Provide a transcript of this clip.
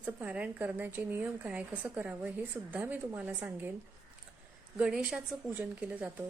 पारायण करण्याचे नियम काय, कसं करावं हे सुद्धा मी तुम्हाला सांगेल. गणेशाचं पूजन केलं जातं.